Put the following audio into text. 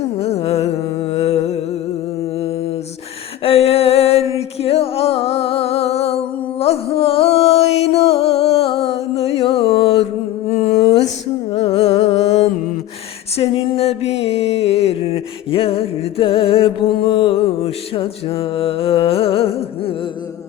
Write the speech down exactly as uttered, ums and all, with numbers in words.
Eğer ki Allah'a inanıyorsan, seninle bir yerde buluşacağız.